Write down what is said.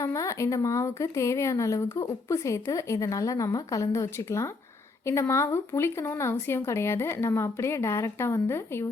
நம்ம இந்த மாவுக்கு தேவையான அளவுக்கு உப்பு சேர்த்து இதை நல்லா நம்ம கலந்து வச்சுக்கலாம். இந்த மாவு புளிக்கணும்னு அவசியம் கிடையாது. நம்ம அப்படியே டைரெக்டாக வந்து யூஸ்.